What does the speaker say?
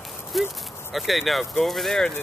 Okay, now go over there and then.